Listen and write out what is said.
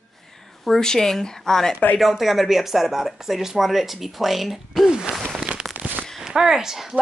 Ruching on it, but I don't think I'm going to be upset about it because I just wanted it to be plain. All right.